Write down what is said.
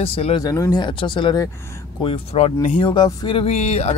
Seller genuine है, अच्छा seller है, कोई फ्रॉड नहीं होगा। फिर भी अगर